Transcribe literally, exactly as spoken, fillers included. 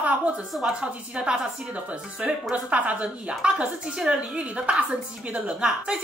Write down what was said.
或者是玩超级机械大战系列的粉丝，谁会不认识大藏真一啊？他可是机械人领域里的大神级别的人啊！再